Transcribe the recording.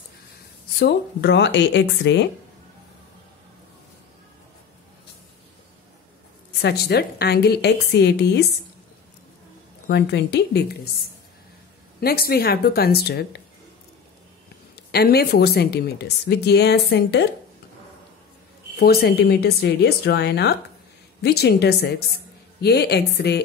So draw AX ray such that angle XAT is 120 degrees. Next we have to construct MA 4 centimeters with A as center, 4 centimeters radius, draw an arc which intersects AX ray.